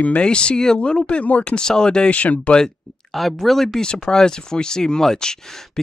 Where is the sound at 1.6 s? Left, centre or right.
Left.